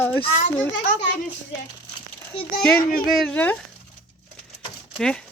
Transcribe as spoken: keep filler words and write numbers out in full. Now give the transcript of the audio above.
Aferin size. Gel mi Berra? Ne?